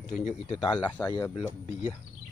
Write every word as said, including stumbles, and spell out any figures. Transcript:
Tunjuk itu talas saya blok B ya.